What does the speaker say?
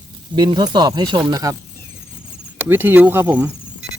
บินทดสอบให้ชมนะครับ วิทยุครับผม